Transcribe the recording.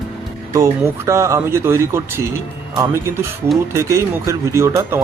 তো মুখটা আমি যে তৈরি করছি, আমি কিন্তু শুরু থেকেই মুখের ভিডিওটা।